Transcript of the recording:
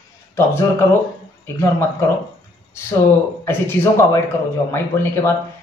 तो ऑब्जर्व करो, इग्नोर मत करो। सो ऐसी चीज़ों को अवॉइड करो जो मैं बोलने के बाद।